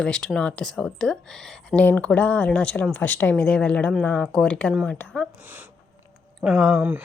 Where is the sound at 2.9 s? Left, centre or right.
Left.